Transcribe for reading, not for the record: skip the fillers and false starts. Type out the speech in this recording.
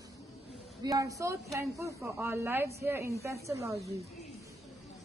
We are so thankful for our lives here in Pestalozzi.